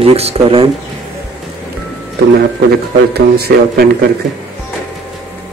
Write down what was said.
Physics का RAM. तो मैं आपको दिखा देता हूँ इसे ओपन करके।